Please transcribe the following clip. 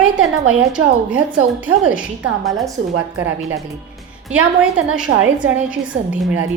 त्यांना वयाच्या अवघ्या चौथ्या वर्षी कामाला सुरुवात करावी लागली. यामुळे त्यांना शाळेत जाण्याची संधी मिळाली.